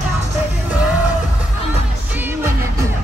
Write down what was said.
Baby, roll. I'm a machine when I do.